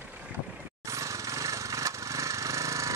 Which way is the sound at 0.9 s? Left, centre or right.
Right.